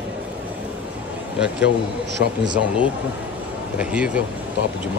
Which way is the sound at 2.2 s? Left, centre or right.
Left.